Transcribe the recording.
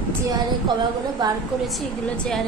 চেয়ারের কভারগুলো বার করেছি, এগুলো চেয়ারে।